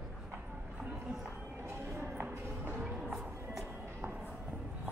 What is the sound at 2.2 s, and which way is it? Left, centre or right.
Music, right.